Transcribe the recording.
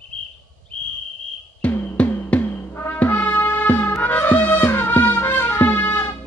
(no speech)